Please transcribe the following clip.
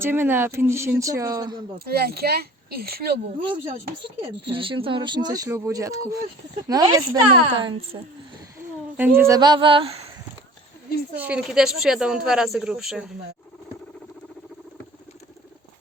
Idziemy na 50 Lecie i ślubu. Było wziąć mi sukienkę. 50. rocznicę ślubu dziadków. No więc będą tańce. Będzie zabawa. Świnki też przyjadą dwa razy grubsze.